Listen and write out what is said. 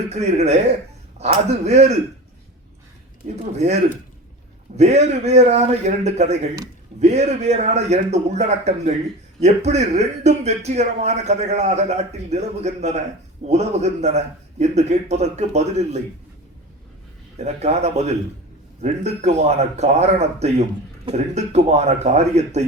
இருக்கிறீர்களே, அது வேறு, இது வேறு. வேறு வேறான இரண்டு கதைகள், வேறு வேறான இரண்டு உள்ளடக்கங்கள் எப்படி ரெண்டும் வெற்றிகரமான கதைகளாக நாட்டில் நிலவுகின்றன, உலவுகின்றன என்று கேட்பதற்கு பதில் இல்லை. எனக்கான பதில் ரெண்டுக்குமான காரணத்தையும் ரெண்டுக்குமான காரியத்தையும்.